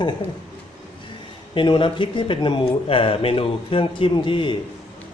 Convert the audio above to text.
เมนูน้ำพริกนี่เป็นเมนูเครื่องจิ้มที่